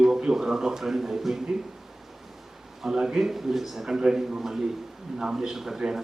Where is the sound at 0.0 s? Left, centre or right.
Right.